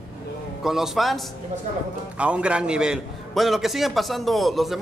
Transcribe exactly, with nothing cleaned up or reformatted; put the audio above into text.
Con los fans a un gran nivel. Bueno, lo que siguen pasando los demás.